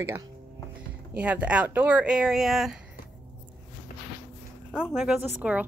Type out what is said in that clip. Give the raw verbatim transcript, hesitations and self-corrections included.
We go. You have the outdoor area. Oh, there goes a squirrel.